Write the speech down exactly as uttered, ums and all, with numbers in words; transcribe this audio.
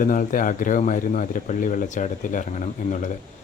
നാളത്തെ ആഗ്രഹമായിരുന്നു അതിരപ്പള്ളി വെള്ളച്ചാട്ടത്തിൽ ഇറങ്ങണം എന്നുള്ളത്.